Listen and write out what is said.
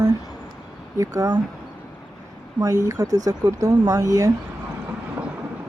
Яка має їхати за кордон, має.